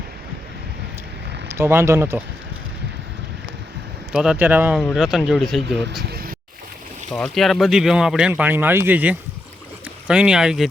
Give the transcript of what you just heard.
તો વાંધો નહોતો, તો અત્યારે રતન જેવડી થઈ ગયો હોત. તો અત્યારે બધી ભેહું આપણે એને પાણીમાં આવી ગઈ છે. કંઈ નહીં આવી ગઈ.